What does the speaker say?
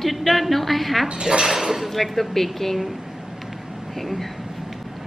Did not know I have this. This is like the baking thing.